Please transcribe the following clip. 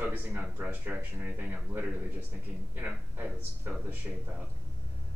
Focusing on brush direction or anything. I'm literally just thinking, hey, let's fill this shape out.